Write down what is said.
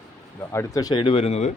അടുത്ത ഷെയ്ഡ് വരുന്നത്.